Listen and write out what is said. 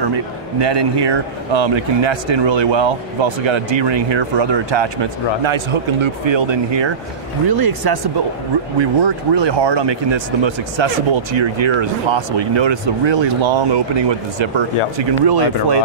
Net in here, and it can nest in really well. We've also got a D-ring here for other attachments. Right. Nice hook and loop field in here. Really accessible. We worked really hard on making this the most accessible to your gear as possible. You notice the really long opening with the zipper, so you can really